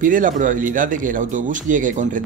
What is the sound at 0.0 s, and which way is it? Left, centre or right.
Speech, right.